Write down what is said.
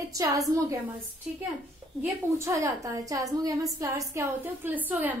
चास्मोगैमस, ठीक है, ये पूछा जाता है। चास्मोगैमस फ्लावर्स क्या होते हैं, क्लिस्टोगैमस।